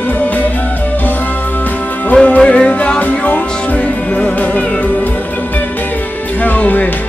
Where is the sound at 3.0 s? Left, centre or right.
Left.